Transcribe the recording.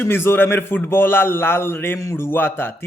মিজোরামের ফুটবলার লাল রেম রুয়াতা।